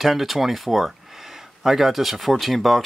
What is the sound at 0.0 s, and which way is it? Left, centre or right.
Speech, centre.